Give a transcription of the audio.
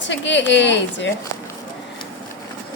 হচ্ছে গিয়ে এই যে।